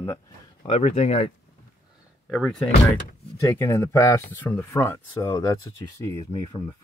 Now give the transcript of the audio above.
Everything I've taken in the past is from the front, so that's what you see is me from the